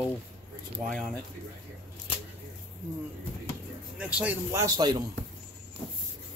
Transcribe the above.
It's Y on it. Next item, last item.